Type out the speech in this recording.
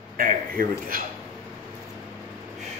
All right, here we go.